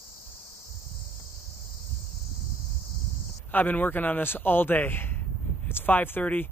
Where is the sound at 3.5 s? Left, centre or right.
Left.